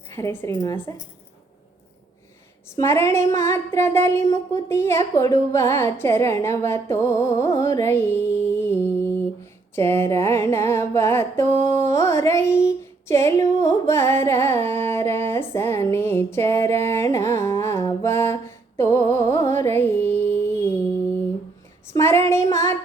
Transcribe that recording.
ಹರೇ ಶ್ರೀನಿವಾಸ. ಸ್ಮರಣೆ ಮಾತ್ರದಲ್ಲಿ ಮುಕುತಿಯ ಕೊಡುವ ಚರಣವ ತೋರೈ, ಚರಣವ ತೋರೈ ಚೆಲುವರ ರಸನೆ ಚರಣವ ತೋರೈ. ಸ್ಮರಣೆ ಮಾತ್ರ.